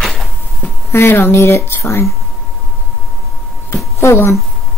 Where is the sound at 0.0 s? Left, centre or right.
Centre.